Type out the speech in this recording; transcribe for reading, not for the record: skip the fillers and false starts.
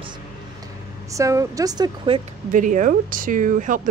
So just a quick video to help the